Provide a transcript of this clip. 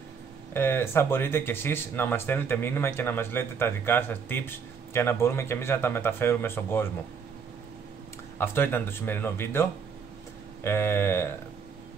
Θα μπορείτε κι εσείς να μας στέλνετε μήνυμα και να μας λέτε τα δικά σας tips και να μπορούμε κι εμείς να τα μεταφέρουμε στον κόσμο. Αυτό ήταν το σημερινό βίντεο.